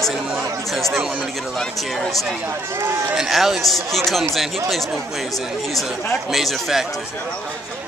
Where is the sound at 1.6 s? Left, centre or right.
Centre.